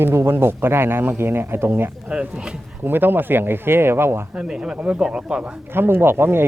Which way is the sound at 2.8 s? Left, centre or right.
Right.